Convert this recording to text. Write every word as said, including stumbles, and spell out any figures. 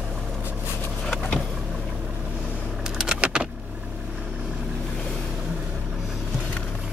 (no speech)